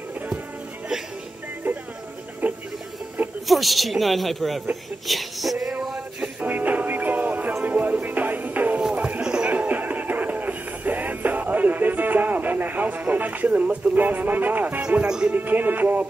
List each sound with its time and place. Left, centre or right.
2.4 s music: right
3.4 s speech: centre
5.0 s child singing: centre
5.9 s music: centre
6.4 s music: right
8.9 s a sound: right
9.2 s music: centre
9.5 s music: right
14.8 s speech: right
15.0 s speech: centre
15.3 s music: right